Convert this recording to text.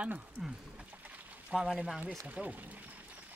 कमाले माग्दैछ त हौ।